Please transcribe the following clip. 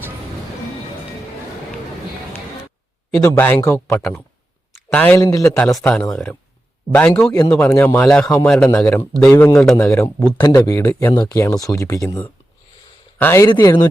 ഇത് ബാങ്കോക്ക് പട്ടണം, തായ്ലൻഡിലെ തലസ്ഥാന നഗരം. ബാങ്കോക്ക് എന്ന് പറഞ്ഞാൽ മാലാഖമാരുടെ നഗരം, ദൈവങ്ങളുടെ നഗരം, ബുദ്ധന്റെ വീട് എന്നൊക്കെയാണ് സൂചിപ്പിക്കുന്നത്.